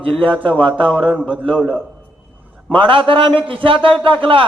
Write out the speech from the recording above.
जिल्ह्याचं वातावरण बदलवलं. माढा तर आम्ही खिशातही टाकला.